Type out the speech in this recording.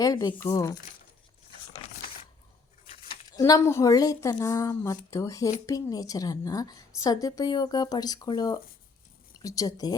ಹೇಳಬೇಕು. ನಮ್ಮ ಒಳ್ಳೆತನ ಮತ್ತು ಹೆಲ್ಪಿಂಗ್ ನೇಚರನ್ನು ಸದುಪಯೋಗ ಪಡಿಸ್ಕೊಳ್ಳೋ ಜೊತೆ.